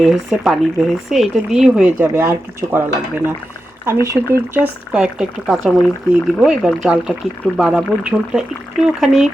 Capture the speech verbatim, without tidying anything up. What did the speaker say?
হয়েছে, পানি বের হয়েছে, এটা দিয়েই হয়ে যাবে, আর কিছু করা লাগবে না। আমি শুধু জাস্ট কয়েকটা একটু কাঁচামরিচ দিয়ে দিব। এবার জালটাকে একটু বাড়াবো, ঝোলটা একটুখানি।